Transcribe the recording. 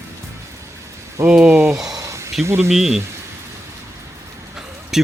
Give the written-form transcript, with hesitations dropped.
비구름이.